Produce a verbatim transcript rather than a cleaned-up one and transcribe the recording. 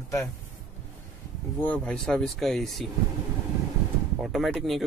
है वो है भाई साहब इसका एसी ऑटोमेटिक नहीं।